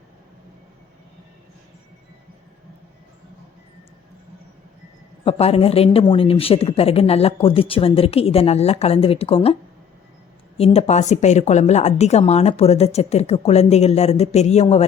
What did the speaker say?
இப்போ பாருங்கள், 2-3 நிமிஷத்துக்கு பிறகு நல்லா கொதிச்சு வந்திருக்கு. இதை நல்லா கலந்து விட்டுக்கோங்க. இந்த பாசிப்பயிறு குழம்புல அதிகமான புரதச்சத்து இருக்குது. குழந்தைகள்லேருந்து பெரியவங்க.